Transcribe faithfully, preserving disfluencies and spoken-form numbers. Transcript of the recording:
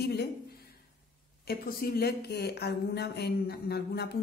Es posible que alguna, en, en alguna punta